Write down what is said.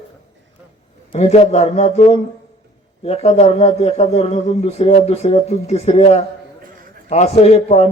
आणि त्या धरणातून एका धरणात, एका धरणातून दुसऱ्या, दुसऱ्यातून तिसऱ्या, असं हे पाणी.